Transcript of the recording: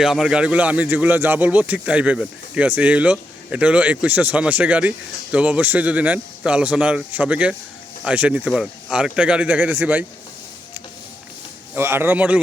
আমার গাড়িগুলো আমি যেগুলো যা বলবো ঠিক তাই পাবেন, ঠিক আছে। এই হলো, এটা হলো 2100 6 মাসের গাড়ি। তো অবশ্যই যদি নেন তো আলোচনার সবাইকে আইসে নিতে পারেন। আরেকটা গাড়ি দেখাইতেছি ভাই, 18 মডেল।